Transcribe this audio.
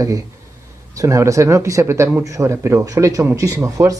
Que es una abrazadera. No quise apretar mucho ahora, pero yo le echo muchísima fuerza.